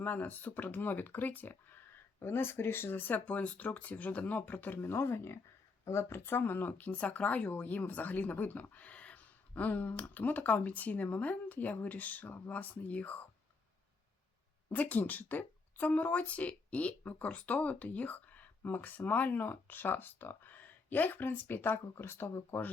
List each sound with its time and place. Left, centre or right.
0.0 s speech: left
4.9 s speech: left
14.7 s speech: left
22.5 s speech: left